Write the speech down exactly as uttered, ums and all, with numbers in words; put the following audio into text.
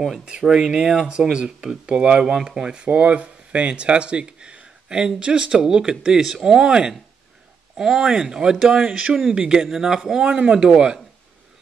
point three now, as long as it's below one point five, fantastic. And just to look at this, iron, iron, I don't, shouldn't be getting enough iron in my diet.